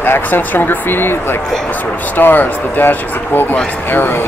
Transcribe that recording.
Accents from graffiti, like the sort of stars, the dashes, the quote marks, arrows.